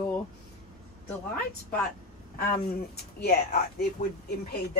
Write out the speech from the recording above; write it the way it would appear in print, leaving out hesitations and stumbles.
Your delight, but yeah, it would impede.